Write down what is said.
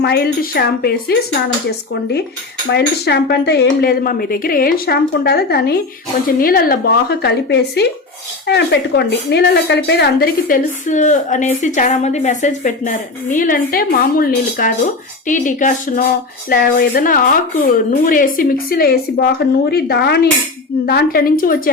Mild shampoo వేసి స్నానం చేసుకోండి. మైల్డ్ షాంపూ అంటే ఏం లేదు మా, మీ దగ్గర ఏం షాంపూ ఉండాలో దాన్ని కొంచెం నీళ్ళల్లో బాగా కలిపేసి పెట్టుకోండి. నీళ్ళల్లో కలిపేది అందరికీ తెలుసు అనేసి చాలామంది మెసేజ్ పెట్టినారు. నీళ్ళంటే మామూలు నీళ్ళు కాదు, టీ డికాషను ఏదైనా ఆకు నూరేసి మిక్సీలో వేసి బాగా నూరి దాంట్లో నుంచి వచ్చే